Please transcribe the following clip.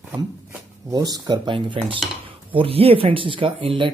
हम वॉश कर पाएंगे फ्रेंड्स। और ये फ्रेंड्स इसका इनलेट।